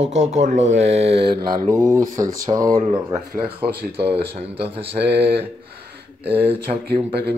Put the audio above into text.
Poco con lo de la luz, el sol, los reflejos y todo eso. Entonces he hecho aquí un pequeño